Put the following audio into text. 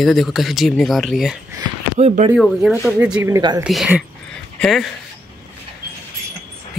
ये तो देखो कैसे जीभ निकाल रही है। वो बड़ी हो गई है ना तो अब ये जीभ निकालती है। हैं?